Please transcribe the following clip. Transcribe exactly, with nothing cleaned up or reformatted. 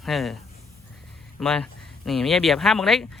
เออ มานี่มีเบียบห้ามมองได้